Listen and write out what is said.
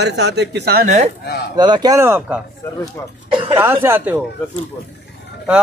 हमारे साथ एक किसान है। दादा क्या नाम आपका? सर्वेश कुमार। कहाँ से आते हो? रसूलपुर।